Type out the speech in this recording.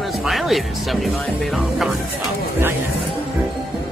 Finally, 75 paid off. Come on. Oh, not yet.